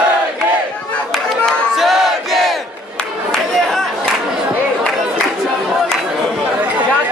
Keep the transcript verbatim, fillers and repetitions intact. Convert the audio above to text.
Sangue!